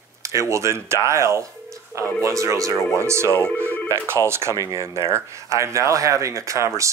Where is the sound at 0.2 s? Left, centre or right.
Right.